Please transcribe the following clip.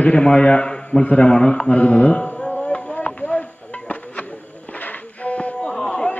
മായ മത്സരമാണ് നൽകുന്നത്.